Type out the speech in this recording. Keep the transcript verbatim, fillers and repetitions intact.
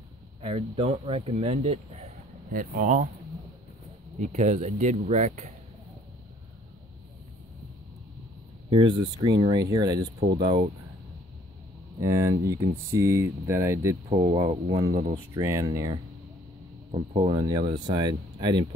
I don't recommend it at all because I did wreck. Here's the screen right here that I just pulled out, and you can see that I did pull out one little strand there from pulling on the other side. I didn't pull.